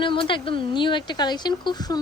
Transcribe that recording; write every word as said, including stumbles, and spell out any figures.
মধ্যে একদম নিউ একটা কালেকশন, খুব সুন্দর।